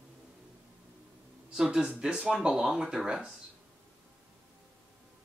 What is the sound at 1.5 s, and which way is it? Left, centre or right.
Speech, centre.